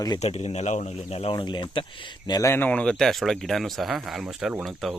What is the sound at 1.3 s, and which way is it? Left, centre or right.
Speech, left.